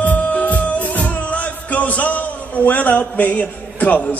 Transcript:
Life goes on without me, 'cause.